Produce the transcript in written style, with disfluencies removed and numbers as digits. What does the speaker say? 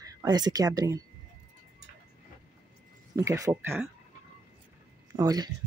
Olha essa aqui abrindo. Não quer focar? Olha.